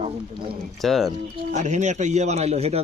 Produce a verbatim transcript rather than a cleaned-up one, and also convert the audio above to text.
বুঝছেন? আর হেনে একটা ইয়ে বানাইলো, সেটা।